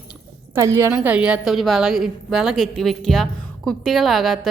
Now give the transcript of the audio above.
കല്യാണം കഴിയാത്തവർ വള കെട്ടി വയ്ക്കുക, കുട്ടികളാകാത്ത.